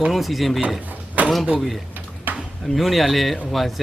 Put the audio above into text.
ကုန်လုံးစီစဉ်ပေးတယ်အကုန်လုံးပို့ပေးတယ်။မျိုးနေရလဲဟို။